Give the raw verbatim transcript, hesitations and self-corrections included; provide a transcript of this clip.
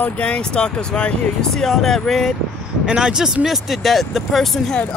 Gang stalkers right here. You see all that red? And I just missed it that the person had.